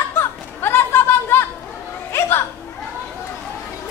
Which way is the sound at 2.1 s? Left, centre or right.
Left.